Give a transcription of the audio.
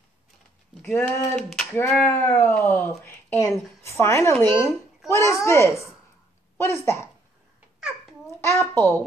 Good girl. And finally, what is this? What is that? Apple. Apple.